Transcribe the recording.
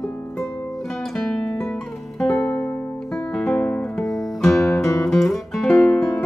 (no speech)